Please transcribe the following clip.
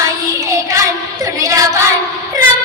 ഏകാൻ തുണയാവാൻ.